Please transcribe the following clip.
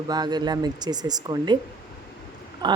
బాగా ఇలా మిక్స్ చేసేసుకోండి.